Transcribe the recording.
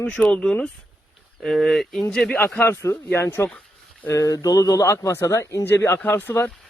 Görmüş olduğunuz ince bir akarsu, yani çok dolu dolu akmasa da ince bir akarsu var.